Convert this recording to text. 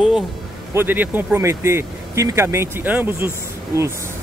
Poderia comprometer quimicamente ambos os